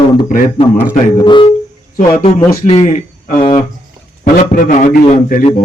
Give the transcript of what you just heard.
ಒಂದು ಪ್ರಯತ್ನ ಮಾಡ್ತಾ ಇದ್ದಾರೆ. ಸೊ ಅದು ಮೋಸ್ಟ್ಲಿ ಫಲಪ್ರದ ಆಗಿಲ್ಲ ಅಂತೇಳಿ.